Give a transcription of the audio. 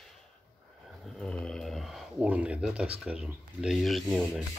урны, да, так скажем, для ежедневной.